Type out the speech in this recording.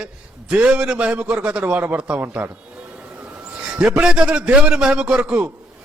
దేవుని మహిమ కొరకు అతడు వాడబడతా ఉంటాడు. ఎప్పుడైతే అతడు దేవుని మహిమ కొరకు